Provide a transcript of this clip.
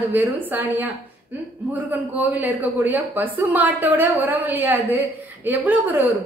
வெறும் சாணியா? முருகன் கோவில்ல இருக்கக்கூடிய பசுமாட்டோட உரம் இல்லையா அது? எவ்வளவு ஒரு